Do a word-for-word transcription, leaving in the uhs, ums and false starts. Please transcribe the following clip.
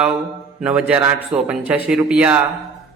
નવ હજાર આઠસો પંચ્યાસી રૂપિયા.